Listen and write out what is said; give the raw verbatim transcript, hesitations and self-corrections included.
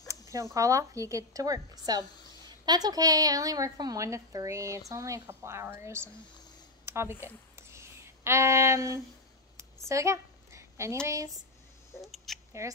If you don't call off, you get to work. So that's okay. I only work from one to three. It's only a couple hours and I'll be good. Um, so yeah. Anyways, there's